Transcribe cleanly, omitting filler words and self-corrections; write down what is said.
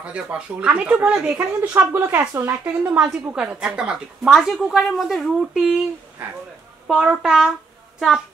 8500 হলে। আমি একটু বলে দিই, এখানে কিন্তু সবগুলো ক্যাসরোল না, একটা কিন্তু মাল্টি কুকার আছে। একটা মাল্টি কুকারের মধ্যে রুটি, পরোটা, চাপ।